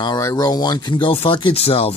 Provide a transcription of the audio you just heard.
All right, row one can go fuck itself.